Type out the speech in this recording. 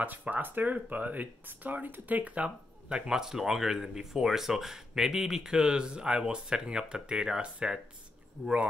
Much faster, but it's starting to take that like much longer than before. So maybe because I was setting up the data sets wrong.